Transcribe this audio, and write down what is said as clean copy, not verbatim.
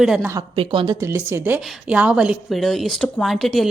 ಲಿಕ್ವಿಡನ್ನು ಹಾಕಬೇಕು ಅಂತ ತಿಳಿಸಿದೆ. ಯಾವ ಲಿಕ್ವಿಡ್, ಎಷ್ಟು ಕ್ವಾಂಟಿಟಿಯಲ್ಲಿ.